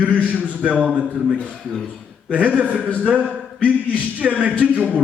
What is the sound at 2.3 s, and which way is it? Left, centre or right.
A man's voice, right.